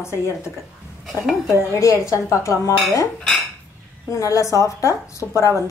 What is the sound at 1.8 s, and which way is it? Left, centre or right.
Speech, left.